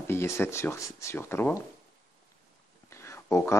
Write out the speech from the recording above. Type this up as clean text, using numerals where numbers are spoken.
هي 7 sur 3 au carré.